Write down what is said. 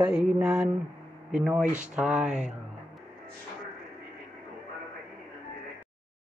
Kainan Pinoy style.